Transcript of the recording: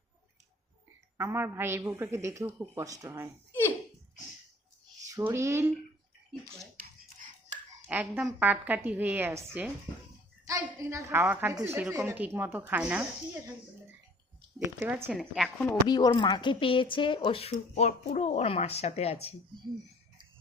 আমার ভাইয়ের বউটাকে দেখেও খুব কষ্ট হয়। শরীর একদম পাটকাঠি হয়ে আসছে, খাওয়া খাদ্য সেরকম ঠিক মতো খায় না। দেখতে পাচ্ছেন এখন অবি ওর মাকে পেয়েছে, ওর পুরো ওর মার সাথে আছে।